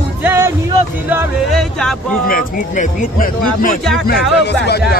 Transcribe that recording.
Èbúté ni ó ti lọ rèé jábọ̀. Movement, movement, movement, movement, movement. Ẹ lọ síwájú.